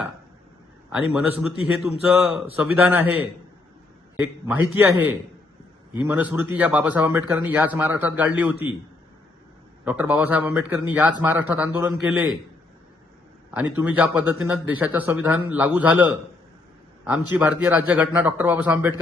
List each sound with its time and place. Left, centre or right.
0.9 s a man's voice: centre
9.8 s a man's voice: centre
13.5 s a man's voice: centre
17.3 s a man's voice: centre